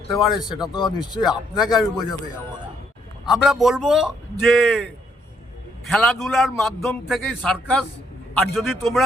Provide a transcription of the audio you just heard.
পারে সেটা তো নিশ্চয়ই আপনাকে আমি বোঝাতে যাবো না। আমরা বলবো যে খেলাধুলার মাধ্যম থেকেই সার্কাস, আর যদি তোমরা